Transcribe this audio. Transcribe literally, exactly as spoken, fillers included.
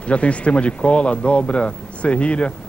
Já tem sistema de cola, dobra, serrilha.